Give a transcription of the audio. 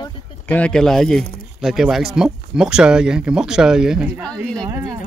Cái này kêu là cái gì? Là cái bạn móc móc sơ vậy, cái móc sơ vậy.